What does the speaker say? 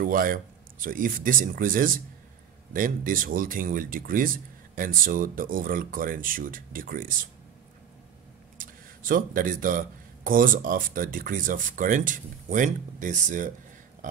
Wire. So if this increases, then this whole thing will decrease, and so the overall current should decrease. So that is the cause of the decrease of current when this